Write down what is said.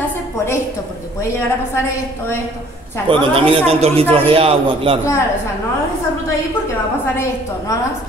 Hace por esto, porque puede llegar a pasar esto, esto. O sea, porque contamina tantos litros de agua, claro. Claro, o sea, no hagas esa ruta ahí porque va a pasar esto, no hagas.